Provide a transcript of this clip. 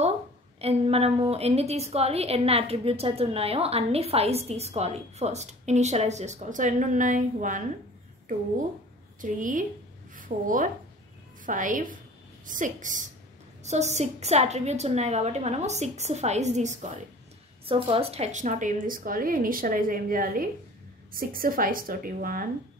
మనము ఎన్ని తీసుకోవాలి? ఎన్ని అట్రిబ్యూట్స్ అయితే ఉన్నాయో అన్ని ఫైవ్స్ తీసుకోవాలి. ఫస్ట్ ఇనిషియలైజ్ చేసుకోవాలి. సో ఎన్ని ఉన్నాయి? 1, 2, 3, 4, 5, 6. So 6 attributes ఉన్నాయి కాబట్టి మనము 6 ఫైవ్స్ తీసుకోవాలి. So first H not ఏం తీసుకోవాలి? ఇనిషియలైజ్ ఏం చేయాలి? 6 ఫైవ్స్ తోటి. 1.